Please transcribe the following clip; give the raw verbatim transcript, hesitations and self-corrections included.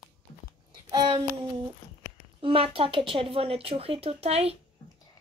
Em, ma takie czerwone ciuchy tutaj.